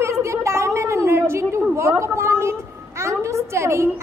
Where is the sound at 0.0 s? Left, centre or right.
Right.